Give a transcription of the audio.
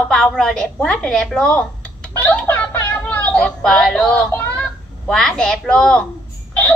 Phòng rồi, đẹp quá trời đẹp luôn. Tuyệt vời luôn. Quá đẹp luôn.